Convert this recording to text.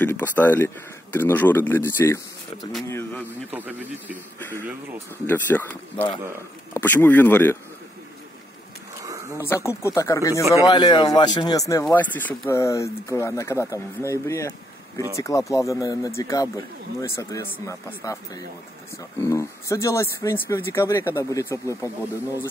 Поставили тренажеры для детей. Это не только для детей, это и для взрослых. Для всех. Да. Да. А почему в январе? Ну, закупку так организовали ваши местные власти, чтобы она когда там в ноябре перетекла плавно на декабрь. Ну и, соответственно, поставка и вот это все. Ну. Все делалось, в принципе, в декабре, когда были теплые погоды, но за